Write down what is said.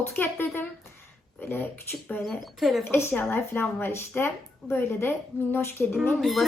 Koltuk ekledim. Böyle küçük böyle Telefon. eşyalar falan var işte. Böyle de minnoş kedinin yuvası.